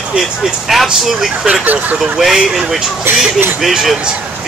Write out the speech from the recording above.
It's absolutely critical for the way in which he envisions